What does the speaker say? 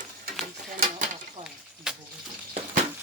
วุ้นเส้นเราออกก่อน